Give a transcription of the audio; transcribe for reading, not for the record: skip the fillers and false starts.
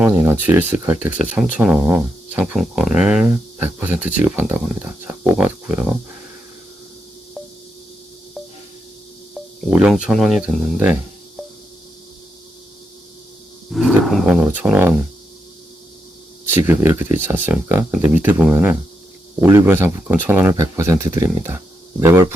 1,000원이나 GS 칼텍스 3,000원 상품권을 100% 지급한다고 합니다. 자, 뽑았고요. 오령 1,000원이 됐는데 휴대폰 번호로 1,000원 지급 이렇게 돼 있지 않습니까? 근데 밑에 보면은 올리브영 상품권 1,000원을 100% 드립니다. 매월.